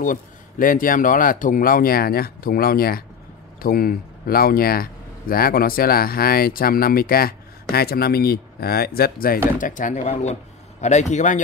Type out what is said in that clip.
Luôn. Lên cho em đó là thùng lau nhà nhá, thùng lau nhà. Thùng lau nhà, giá của nó sẽ là 250k, 250.000. Đấy, rất dày, rất chắc chắn cho các bác luôn. Ở đây khi các bác nhận.